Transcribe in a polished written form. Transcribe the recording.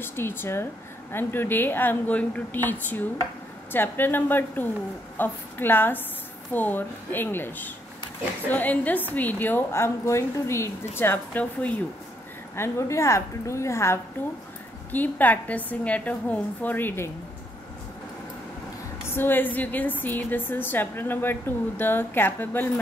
Teacher, and today I am going to teach you chapter number 2 of class 4 English. So in this video I am going to read the chapter for you, and what you have to do, you have to keep practicing at a home for reading. So as you can see, this is chapter number 2, The Capable.